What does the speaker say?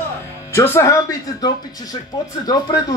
Čo sa hanbíte do piče, však poďte dopredu.